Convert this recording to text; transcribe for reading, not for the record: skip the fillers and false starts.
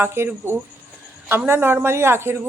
আখের গুড়। আমরা নর্মালি আখের গুড়।